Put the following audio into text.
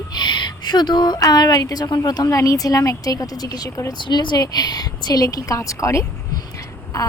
শুধু আমার বাড়িতে যখন প্রথম জানিয়েছিলাম, একটাই কথা জিজ্ঞাসা করেছিল যে ছেলে কি কাজ করে।